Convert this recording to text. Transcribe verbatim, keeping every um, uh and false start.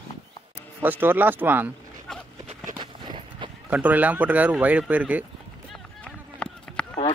First over last one. Control இல்லாமல் போட்டிருக்காரு, wide போயிருக்கு.